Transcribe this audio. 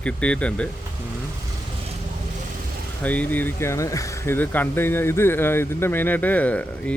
കിട്ടിയിട്ടുണ്ട്. ഈ രീതിക്കാണ് ഇത് കണ്ടു കഴിഞ്ഞാൽ ഇതിന്റെ മെയിനായിട്ട് ഈ.